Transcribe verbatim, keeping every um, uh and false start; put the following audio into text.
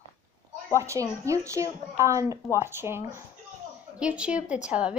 Watching YouTube and watching YouTube, the television.